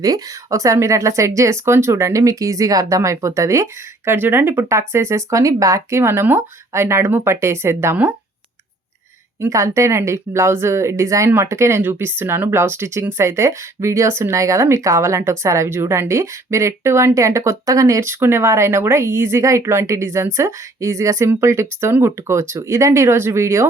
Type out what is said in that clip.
ఒకసారి మీరు అట్లా సెట్ చేసుకొని చూడండి, మీకు ఈజీగా అర్థమైపోతుంది. ఇక్కడ చూడండి, ఇప్పుడు టక్స్ వేసేసుకొని బ్యాక్కి మనము నడుము పట్టేసేద్దాము. ఇంకా అంతేనండి, బ్లౌజ్ డిజైన్ మట్టుకే నేను చూపిస్తున్నాను. బ్లౌజ్ స్టిచ్చింగ్స్ అయితే వీడియోస్ ఉన్నాయి కదా, మీకు కావాలంటే ఒకసారి అవి చూడండి. మీరు ఎటువంటి అంటే కొత్తగా నేర్చుకునే వారైనా కూడా ఈజీగా ఇట్లాంటి డిజైన్స్ ఈజీగా సింపుల్ టిప్స్తో కుట్టుకోవచ్చు. ఇదండి ఈరోజు వీడియో.